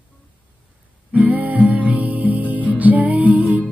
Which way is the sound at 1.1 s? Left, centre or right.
Right.